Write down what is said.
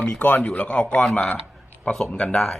มีก้อนอยู่แล้วก็เอาก้อนมาผสมกันได้